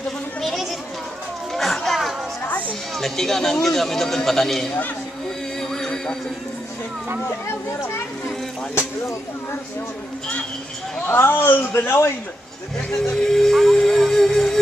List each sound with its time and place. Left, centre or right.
1.5 s a sound: centre
1.9 s chatter: centre
3.0 s a man's voice: centre
5.6 s music: centre
7.7 s speech: left
11.1 s a man's voice: left
12.7 s a man's voice: centre
13.7 s music: centre